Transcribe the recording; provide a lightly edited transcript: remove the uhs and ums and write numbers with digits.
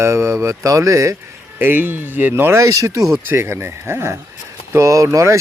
তাহলে এই যে নড়াই সেতু হচ্ছে এখানে, হ্যাঁ, তো নড়াই।